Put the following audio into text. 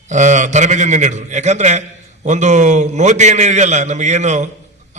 ತರಬೇತಿಯನ್ನು ನೀಡಿದ್ರು. ಯಾಕಂದ್ರೆ ಒಂದು ನೋತಿ ಏನಿದೆಯಲ್ಲ ನಮಗೇನು.